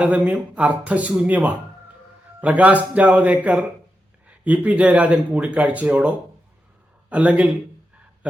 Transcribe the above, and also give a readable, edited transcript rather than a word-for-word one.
താരതമ്യം അർത്ഥശൂന്യമാണ്. Prakash Javadekar EP Jayarajan കൂടിക്കാഴ്ചയോടോ അല്ലെങ്കിൽ